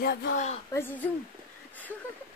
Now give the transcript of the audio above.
Là-bas. Vas-y, zoom.